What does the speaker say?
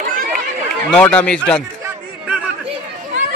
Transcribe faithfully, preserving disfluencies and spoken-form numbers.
Not a miss done.